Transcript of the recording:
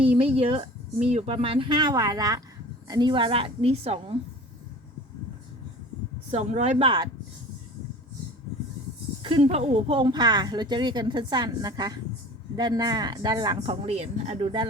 มีไม่เยอะ มีอยู่ประมาณ5วาระ อันนี้วาระนี้200 บาท ขึ้นพระอู่พระองค์พา เราจะเรียกกันสั้นๆนะคะ ด้านหน้าด้านหลังของเหรียญดูด้าน